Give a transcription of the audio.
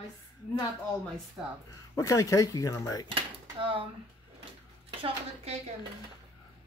Not all my stuff. What kind of cake are you going to make? Chocolate cake and.